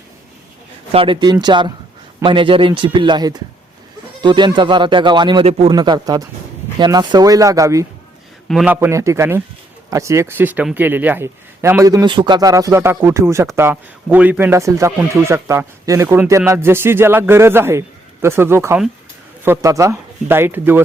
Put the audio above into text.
3.5-4 महिन्याच्या रेंजची पिल्लं आहेत. तो त्यांचा चारा त्या गव्हाणीमध्ये पूर्ण करतात. यांना सवय लागावी म्हणून आपण या ठिकाणी अशी एक सिस्टम केलेली आहे. यामध्ये तुम्ही सुका चारासुद्धा टाकून ठेवू शकता, गोळी पेंड असेल टाकून ठेवू शकता, जेणेकरून त्यांना जशी ज्याला गरज आहे तसं जो खाऊन स्वतःचा डाईट दिवस.